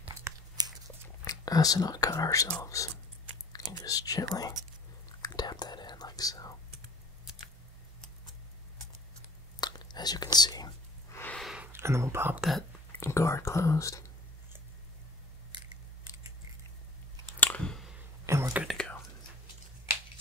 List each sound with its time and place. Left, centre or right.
0.0 s a sound: centre
1.2 s speech: centre
5.0 s whispering: centre
9.6 s whispering: centre
13.0 s speech: centre
17.4 s chewing: centre
18.2 s whispering: centre